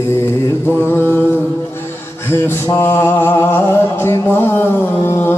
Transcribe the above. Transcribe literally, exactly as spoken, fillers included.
है फातिमा।